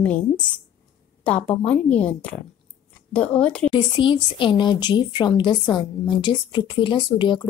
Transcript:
Means तापमान नियंत्रण. The earth receives energy from the sun, म्हणजेच पृथ्वीला सूर्याकडून.